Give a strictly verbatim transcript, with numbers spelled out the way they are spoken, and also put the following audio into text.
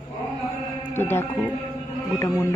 তো দেখো গোটা মণ্ডপ।